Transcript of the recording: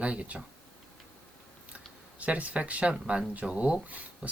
Ly겠죠. Satisfaction 만족.